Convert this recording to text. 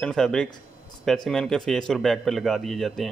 Fabric specimen के face और back पर लगा दिए जाते हैं।